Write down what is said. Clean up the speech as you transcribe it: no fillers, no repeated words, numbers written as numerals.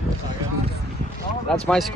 That's my score.